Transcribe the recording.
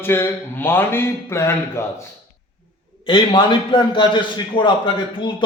হচ্ছে money plant গাছ। এই মানি প্ল্যান্ট গাছের শিকড় আপনাকে তুলতে।